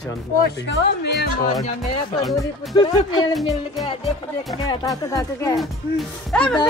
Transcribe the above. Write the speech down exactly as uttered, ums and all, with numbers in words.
ओ show मैं मार जा, मैं कदूं दी पुत्तरा मिल मिल के, देख देख के, थक थक के।